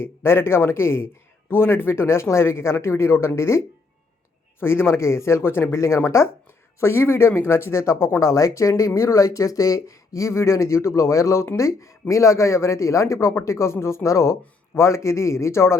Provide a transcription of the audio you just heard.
డైరెక్ట్గా మనకి 200 feet national హైవేకి కనెక్టివిటీ రోడ్ అండి ఇది. సో ఇది మనకి సేల్కి వచ్చిన బిల్డింగ్ అనమాట. సో ఈ వీడియో మీకు నచ్చితే తప్పకుండా లైక్ చేయండి. మీరు లైక్ చేస్తే ఈ వీడియో అనేది యూట్యూబ్లో వైరల్ అవుతుంది. మీలాగా ఎవరైతే ఇలాంటి ప్రాపర్టీ కోసం చూస్తున్నారో వాళ్ళకి ఇది రీచ్ అవ్వడానికి.